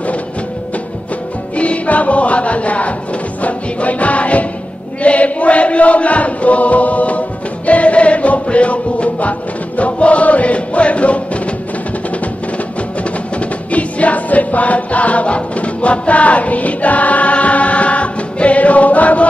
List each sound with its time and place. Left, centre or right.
1.6 s music: left
5.0 s chant: left
9.8 s music: left
13.7 s music: left